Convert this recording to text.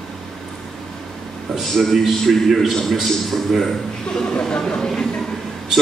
I said, these 3 years are missing from there.